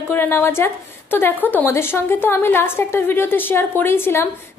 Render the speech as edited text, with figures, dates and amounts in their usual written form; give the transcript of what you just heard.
করে নেওয়া যাক। তো দেখো, তোমাদের সঙ্গে তো আমি লাস্ট একটা ভিডিওতে শেয়ার করেইছিলাম।